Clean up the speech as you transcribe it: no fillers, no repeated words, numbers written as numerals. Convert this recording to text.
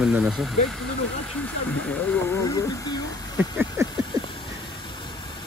Mensen. Beter er nog action.